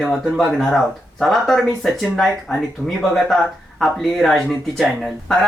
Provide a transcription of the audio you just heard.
माध्यमातून बघणार आहोत. चला तर, मी सचिन नाईक आणि तुम्ही बघत आहात आपली राजनीती चॅनल.